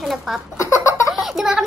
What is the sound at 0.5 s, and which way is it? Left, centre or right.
Giggle, left.